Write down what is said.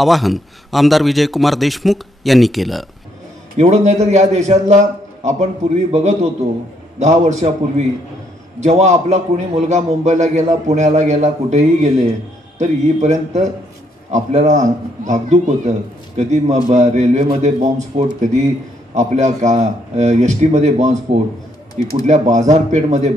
आवाहन आमदार विजयकुमार देशमुख यांनी केलं. एवढंच नाही तर या देशातला आपण पूर्वी बघत होतो 10 वर्षापूर्वी, जेव्हा आपला कोणी मुलगा मुंबईला गेला, पुण्याला गेला, कुठेही गेले तर येईपर्यंत आपल्याला धाकधूक होतं. कधी रेल्वेमध्ये बॉम्बस्फोट, कधी आपल्या STमध्ये बॉम्बस्फोट, की कुठल्या बाजारपेठमध्ये.